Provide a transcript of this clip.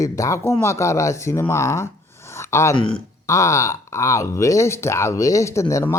Daaku Maharaj cinema ఆ waste నిర్మాత.